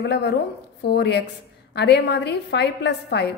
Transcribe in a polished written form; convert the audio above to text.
எவ்வளோ வரும்? 4x. அதே மாதிரி 5 + 5.